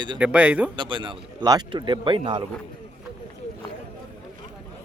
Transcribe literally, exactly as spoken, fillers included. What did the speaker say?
డెబ్బై ఐదు. డెబ్బై నాలుగు. లాస్ట్ డెబ్బై నాలుగు.